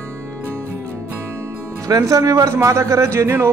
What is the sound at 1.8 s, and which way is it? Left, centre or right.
Speech, right.